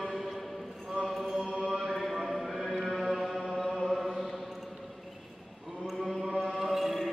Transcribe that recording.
Από Αριμαθαίας.